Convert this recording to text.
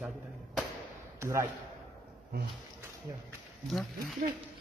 You right. Yeah.